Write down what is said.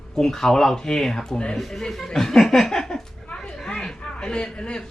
กรุงเขาเราเท่นะครับกรุงนี้ ไอ้เล่ ไอ้เล่ไอ้เล่